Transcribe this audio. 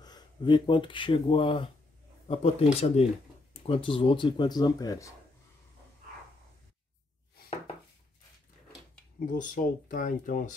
ver quanto que chegou a potência dele, quantos volts e quantos amperes. Vou soltar então.